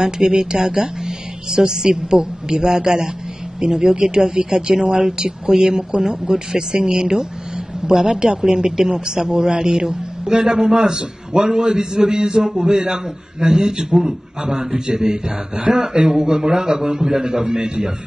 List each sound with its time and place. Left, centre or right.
0.0 s speech: centre